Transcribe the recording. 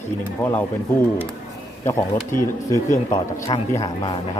ทีหนึ่งเพราะเราเป็นผู้เจ้าของรถที่ซื้อเครื่องต่อจากช่างที่หามานะครับ